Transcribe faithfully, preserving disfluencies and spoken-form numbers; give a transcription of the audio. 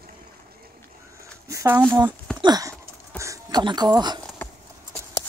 Found one. Gonna go.